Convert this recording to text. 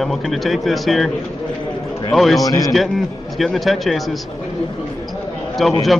I'm looking to take this here. Oh, he's getting the tech chases. Double jump.